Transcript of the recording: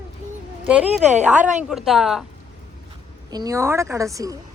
தெரியுது. யார் வாங்கி கொடுத்தா? என்னையோட கடைசி.